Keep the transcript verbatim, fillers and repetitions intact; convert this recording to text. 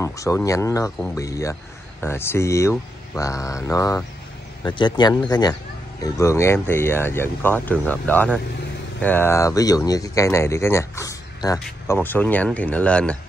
Một số nhánh nó cũng bị à, suy yếu và nó nó chết nhánh cả nhà. Thì vườn em thì à, vẫn có trường hợp đó đó. À, ví dụ như cái cây này đi cả nhà ha, có một số nhánh thì nó lên nè.